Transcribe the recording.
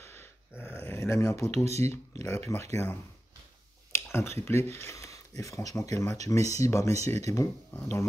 Il a mis un poteau aussi. Il aurait pu marquer un triplé. Et franchement, quel match. Messi, bah Messi a été bon, hein, dans le